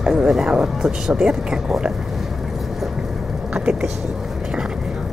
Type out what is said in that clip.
Over an hour to the other cat quarter. I did this.